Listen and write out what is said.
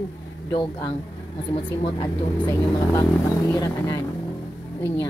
Dog ang mosimot-simot adto sa inyong mga bag, ipa-clear tanan. Unya.